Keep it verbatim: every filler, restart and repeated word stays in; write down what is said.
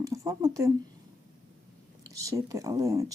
Оформити, зшити, але